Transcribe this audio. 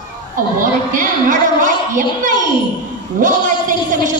A water can, another right, yummy. Well, I think submission.